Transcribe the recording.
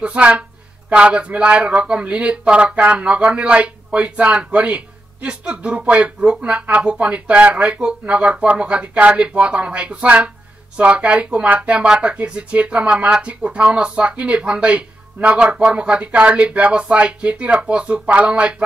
छ। कागज मिलाएर रकम लिने तर काम नगर्नेलाई पहिचान गरी त्यस्तो दुरुपयोग रोक्न आफू पनि तयार रहेको नगर प्रमुख अधिकारीले बताउनु भएको छ। सहकारीको माध्यमबाट कृषि क्षेत्रमा माथि उठाउन सकिने भन्दै नगर प्रमुख अधिकारीले व्यावसायिक खेती र पशुपालनलाई।